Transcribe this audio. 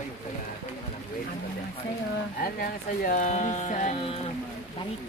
Language. Annyeonghaseyo. Annyeonghaseyo. Balik.